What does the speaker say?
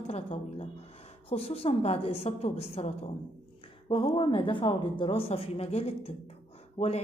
طويلة، خصوصا بعد إصابته بالسرطان، وهو ما دفعه للدراسة في مجال الطب.